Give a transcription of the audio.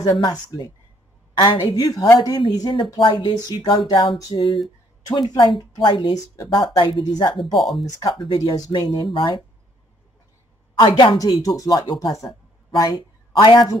A masculine. And if you've heard him, he's in the playlist. You go down to Twinflame playlist about David. He's at the bottom. There's a couple of videos, me and him, right? I guarantee he talks like your person, right? I haven't